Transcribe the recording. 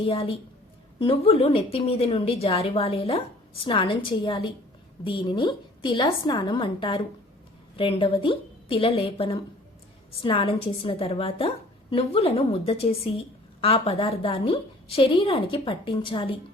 చేయాలి. నువ్వులు నెత్తిమీద నుండి జారివాలేలా స్నానం చేయాలి. దీనిని తిలా స్నానం అంటారు. రెండవది తిలలేపనం. స్నానం చేసిన తర్వాత నువ్వులను ముద్ద చేసి ఆ పదార్థాన్ని శరీరానికి పట్టించాలి.